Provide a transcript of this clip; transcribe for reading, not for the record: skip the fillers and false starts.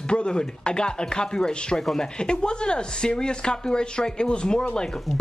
Brotherhood. I got a copyright strike on that. It wasn't a serious copyright strike. It was more like